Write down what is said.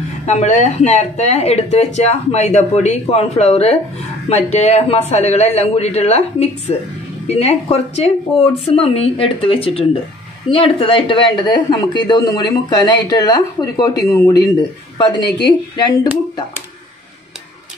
നമ്മൾ നേരത്തെ എടുത്തു വെച്ച മൈദപ്പൊടി, കോൺഫ്ലവർ, മറ്റേ മസാലകളെല്ലാം കൂടിയിട്ടുള്ള മിക്സ്, പിന്നെ കുറച്ച് ഓട്സ് മമ്മി എടുത്തു വെച്ചിട്ടുണ്ട്. ഇനി അടുത്തതായിട്ട് വേണ്ടത് നമുക്ക് ഇതൊന്നും കൂടി മുക്കാനായിട്ടുള്ള ഒരു കോട്ടിങ്ങും കൂടി ഉണ്ട്. അപ്പം അതിലേക്ക് 2 മുട്ട.